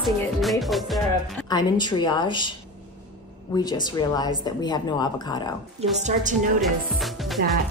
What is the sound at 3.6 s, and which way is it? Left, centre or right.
Speech, centre.